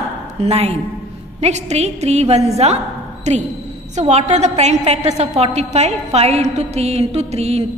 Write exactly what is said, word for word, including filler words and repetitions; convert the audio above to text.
nine. Next three, three ones are three. So what are the prime factors of forty-five? five into three into three.